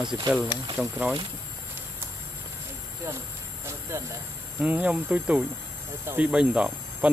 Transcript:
ស៊ីពិលចុងក្រោយ ទឿនទឿនដែរ ខ្ញុំទូចទូចពី3 10។